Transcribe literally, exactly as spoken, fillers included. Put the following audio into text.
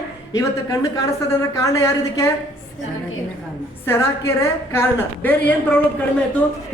ಇವತ್ತು ಕಣ್ಣು ಕಾಣಿಸ್ತದೆ ಅಂದ್ರೆ ಕಾರಣ ಯಾರು ಇದಕ್ಕೆ? ಸೆರಾಕೆರೆ ಕಾರಣ. ಬೇರೆ ಏನ್ ಪ್ರಾಬ್ಲಮ್ ಕಡಿಮೆ ಆಯ್ತು?